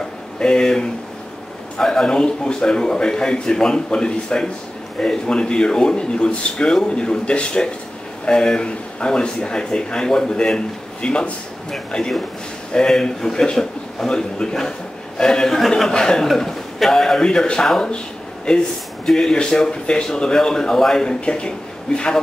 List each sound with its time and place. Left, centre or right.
0.4 s a man's voice: centre